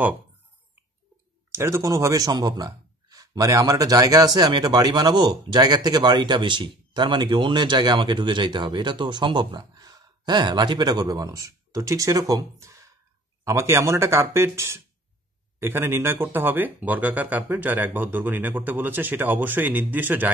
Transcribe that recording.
এটা তো কোনোভাবেই সম্ভব না। মানে আমার একটা জায়গা আছে, আমি একটা বাড়ি বানাবো, জায়গার থেকে বাড়িটা বেশি, তার মানে কি অন্যের জায়গায় আমাকে ঢুকে যাইতে হবে, এটা তো সম্ভব না। হ্যাঁ, লাঠি পেটা করবে মানুষ। তো ঠিক সেরকম আমাকে এমন একটা কার্পেট এখানে নির্ণয় করতে হবে, বর্গাকার কার্পেট যার এক বাহুর দৈর্ঘ্য নির্ণয় করতে বলেছে, সেটা অবশ্যই নির্দিষ্ট জায়গা।